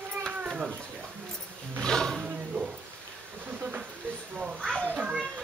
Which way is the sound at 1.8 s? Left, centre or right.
Centre.